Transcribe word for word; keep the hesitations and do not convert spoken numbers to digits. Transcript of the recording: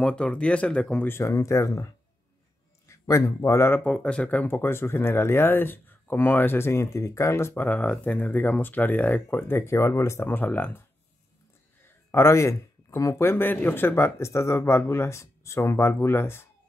Motor diésel de combustión interna. Bueno, voy a hablar acerca de un poco de sus generalidades, cómo a veces identificarlas para tener, digamos, claridad de, de qué válvula estamos hablando. Ahora bien, como pueden ver y observar, estas dos válvulas son válvulas.